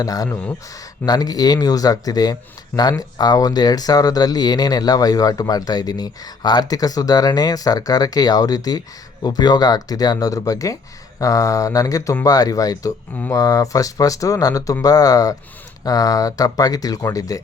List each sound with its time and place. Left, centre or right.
0.0 s speech: left